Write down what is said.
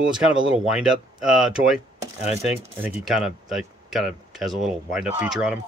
It's kind of a little wind-up toy, and I think he kind of has a little wind-up feature on him.